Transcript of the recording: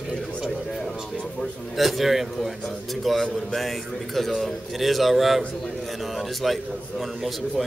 That's very important to go out with a bang because it is our rival, and it's like one of the most important.